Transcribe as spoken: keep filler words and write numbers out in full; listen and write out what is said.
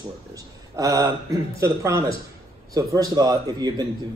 Workers. Uh, so the promise. So first of all, if you've been